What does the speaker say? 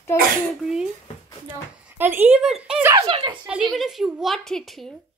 Don't you agree? No. And even if you wanted to,